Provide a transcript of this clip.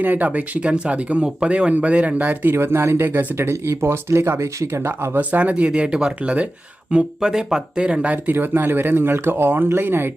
അപേക്ഷിക്കാൻ സാധിക്കും. 30/9/2024-ന്റെ ഗസറ്റഡിൽ ഈ പോസ്റ്റിലേക്ക് അപേക്ഷിക്കേണ്ട അവസാന തീയതിയായിട്ട് പറഞ്ഞിട്ടുള്ളത് 30/10/2024 വരെ നിങ്ങൾക്ക് ഓൺലൈനായിട്ട്.